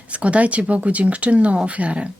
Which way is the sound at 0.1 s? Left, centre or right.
Right.